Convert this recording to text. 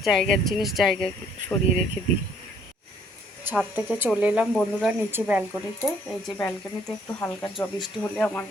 জায়গার জিনিস জায়গায় সরিয়ে রেখে দিই। ছাদ থেকে চলে এলাম বন্ধুরা নিচে ব্যালকনিতে। এই যে ব্যালকনিতে একটু হালকা বৃষ্টি হলে আমার।